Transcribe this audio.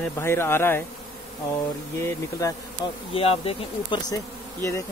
बाहर आ रहा है और ये निकल रहा है। और ये आप देखें ऊपर से, ये देखें।